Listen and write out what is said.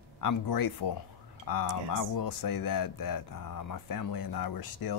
I'm grateful. I will say that my family and I were still